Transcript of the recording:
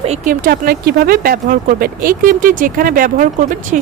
এই ক্রিমটা আপনারা কিভাবে ব্যবহার করবেন? এই ক্রিমটি যেখানে ব্যবহার করবেন সেই